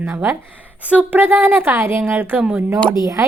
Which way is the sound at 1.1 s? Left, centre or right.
Right.